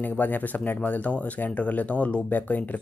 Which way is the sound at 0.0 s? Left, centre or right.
Left.